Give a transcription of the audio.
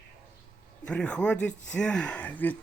Приходиться від.